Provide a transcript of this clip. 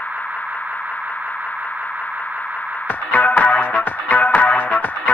(no speech)